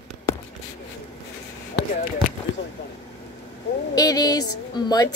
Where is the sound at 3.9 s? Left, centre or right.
Centre.